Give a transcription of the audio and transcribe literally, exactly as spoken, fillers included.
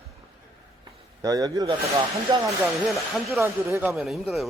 자, 여기를 갖다가 한 장 한 장 해, 한 줄 한 줄 해가면 힘들어요.